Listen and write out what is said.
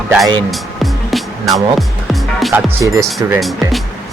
ডাইন নামক কাচ্চি রেস্টুরেন্টে।